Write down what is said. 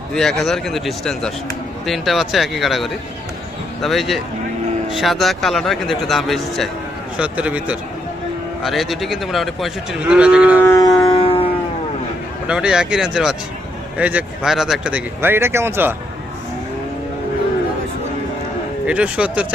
2-1 হাজার কিন্তু ডিস্টেন্স আসে। তিনটা বাচ্চা একই ক্যাটাগরি। তবে এই যে সাদা কালারটা কিন্তু একটু দাম বেশি চাই, 70-এর ভিতর। আর এই দুটি কিন্তু মোটামুটি 65-র ভিতর বেচা কিনা হবে। মোটামুটি একই রেঞ্জের বাচ্চা। এই যে ভাইরা তো একটা দেখি। ভাই, এটা কেমন চাওয়া? এটা 70।